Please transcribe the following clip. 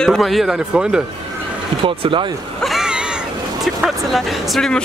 Guck mal hier, deine Freunde. Die Porzellan. Die Porzellan. Streamer.